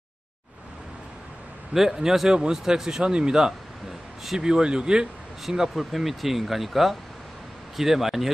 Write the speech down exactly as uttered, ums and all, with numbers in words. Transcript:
네, 안녕하세요. 몬스타엑스 션우입니다. 네, 십이월 육일 싱가포르 팬미팅 가니까 기대 많이 해.